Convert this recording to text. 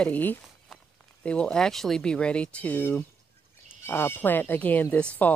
They will actually be ready to plant again this fall.